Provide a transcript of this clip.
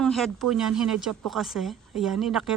Yung head po niyan, hinedjap ko kasi. Ayan, inakyat.